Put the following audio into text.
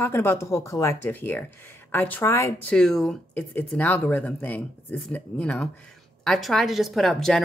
Talking about the whole collective here. I tried to, it's an algorithm thing. It's, you know, I've tried to just put up general.